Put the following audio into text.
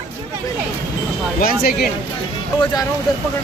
1 second. वो जा रहा हूँ उधर पकड़।